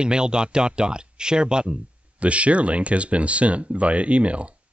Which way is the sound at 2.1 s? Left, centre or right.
Right.